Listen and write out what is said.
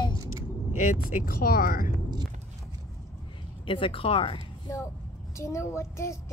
It's a car. It's a car. No. Do you know what this?